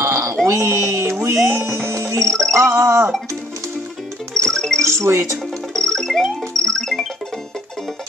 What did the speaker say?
Wee, wee, ah. Sweet.